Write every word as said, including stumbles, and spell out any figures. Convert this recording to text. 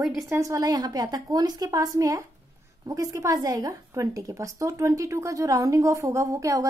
वही डिस्टेंस वाला यहाँ पे आता है, कौन इसके पास में है, वो किसके पास जाएगा, ट्वेंटी के पास। तो ट्वेंटी टू का जो राउंडिंग ऑफ होगा वो क्या होगा?